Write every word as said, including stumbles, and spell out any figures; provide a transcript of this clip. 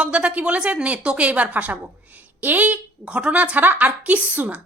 দাদা কি বলেছে, নে তোকে এবার ফাঁসাবো। এই ঘটনা ছাড়া আর কিচ্ছু না।